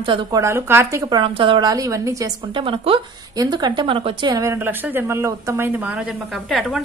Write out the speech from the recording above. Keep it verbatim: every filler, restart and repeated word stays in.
చదువుకోవడాలు, కార్తీక పురాణం చదవడాలు, ఇవన్నీ చేసుకుంటే మనకు, ఎందుకంటే మనకు వచ్చే ఎనభై రెండు లక్షల జన్మల్లో ఉత్తమమైనది మానవ జన్మ కాబట్టి అటువంటి.